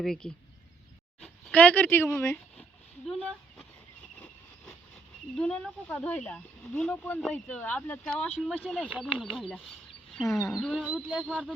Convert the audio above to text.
पैकी. काय करते ग मम्मी? धुणं धुणं नको का धुवायला? धुणं कोण धुवायचं? आपल्यात काय वॉशिंग मशीन आहे का धुणं धुवायला? हा. धुणं धुतल्याशिवाय.